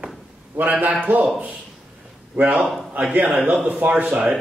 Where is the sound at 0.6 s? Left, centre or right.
Right.